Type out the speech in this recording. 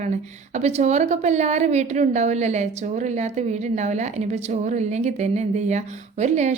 അപ്പോൾ ചോറൊക്കെ ഇപ്പോൾ എല്ലാവരും വീട്ടിലും ഉണ്ടാവില്ലല്ലേ, ചോറില്ലാത്ത വീടുണ്ടാവില്ല. ഇനിയിപ്പോൾ ചോറില്ലെങ്കിൽ തന്നെ എന്ത് ചെയ്യുക, ഒരു ലേശം.